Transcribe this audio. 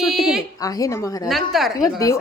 वाटतं की नाही? आहे ना महाराज? किंवा नंतर हे बघा. देव.